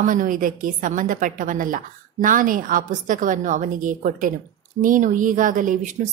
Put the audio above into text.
ರಾಮನು ಇದಕ್ಕೆ ಸಂಬಂಧಪಟ್ಟವನಲ್ಲ. ನಾನೇ ಆ ಪುಸ್ತಕವನ್ನು ಅವನಿಗೆ ಕೊಟ್ಟೆನು. ನೀನು ಈಗಾಗಲೇ ವಿಷ್ಣು.